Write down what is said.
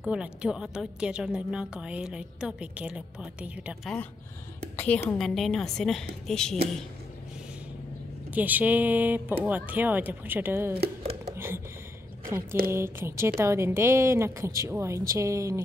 Cô là chỗ tao chia cho nó gọi lời tôi bị kẻ là bỏ thì yêu đặc á khi không ngăn đây nó xin nè thế thì chia sẻ bộ theo cho phong cho đỡ khẳng chế tao đến đây nó khẳng chịu anh chế.